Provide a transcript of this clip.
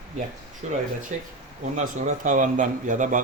Gel. Şurayı da çek. Ondan sonra tavandan ya da bak.